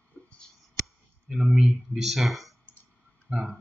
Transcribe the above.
Enemy di save. Nah,